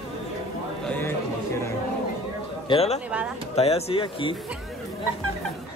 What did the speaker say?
Está bien, como quiera. ¿Mírala? Está ya así aquí.